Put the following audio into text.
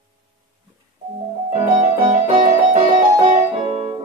(no speech)